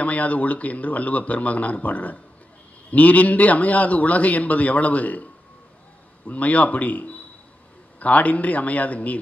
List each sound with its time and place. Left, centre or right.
0.0 s a man's voice: left